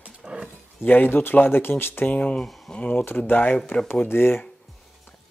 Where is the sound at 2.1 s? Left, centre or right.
Left.